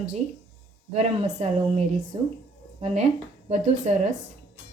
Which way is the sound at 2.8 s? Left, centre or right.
Right.